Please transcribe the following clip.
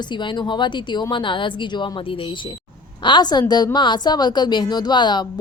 સિવાયનું હોવાથી તેઓમાં નારાજગી જોવા મળી રહી છે. આ સંદર્ભમાં આશા વર્કર બહેનો દ્વારા.